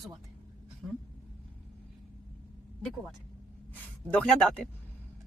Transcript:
Зувати. Дикувати. Доглядати.